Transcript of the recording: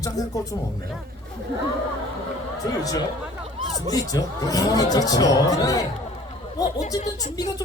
짠할 거 좀 없나요? 저기 있죠. 준비 있죠. 그렇죠. 근데 어쨌든 준비가 좀.